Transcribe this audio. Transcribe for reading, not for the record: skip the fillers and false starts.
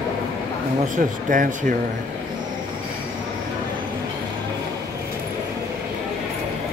And what's this? Dance Hero.